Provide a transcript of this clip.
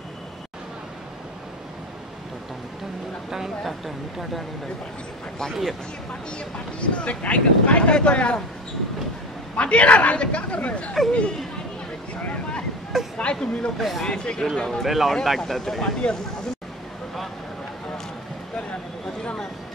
पाठी आहे. काय करतोय यार? पाठी आहे ना राजा, काय करतोय? काय तुम्ही लोक? लवडे लावून टाकतात रे. पाठी अजून.